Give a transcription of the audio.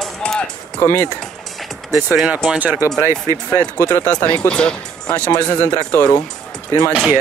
Commit. Deci Sorin acum încearcă bri flip flat cu trota asta micuță. Așa am ajuns în tractorul, prin magie.